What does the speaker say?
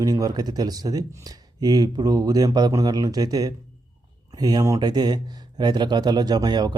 Evening వరకు అయితే తెలుస్తుంది. ఇప్పుడు ఉదయం 11 గంటల నుంచి అయితే ఈ అమౌంట్ అయితే రైతుల ఖాతాలో జమ అయ్యే అవకాశం.